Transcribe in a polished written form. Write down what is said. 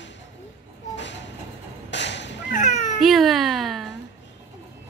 Iya.